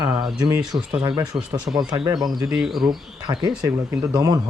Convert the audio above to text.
জমি সুস্থ থাকবে, সুস্থ সবল থাকবে এবং যদি রোগ থাকে সেগুলো কিন্তু দমন হবে।